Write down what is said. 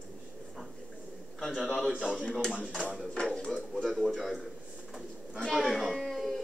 看起来大家对脚心都蛮喜欢的，所以我再多加一个。来，快点哈。